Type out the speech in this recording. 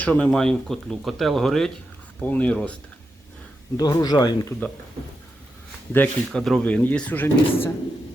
Що ми маємо в котлу? Котел горить в повний рост. Догружаємо туди декілька дровин, є вже місце.